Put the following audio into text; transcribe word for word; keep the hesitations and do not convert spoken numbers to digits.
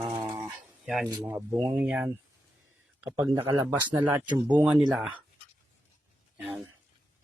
Uh, yan, yung mga bungang yan. Kapag nakalabas na lahat yung bunga nila, yan.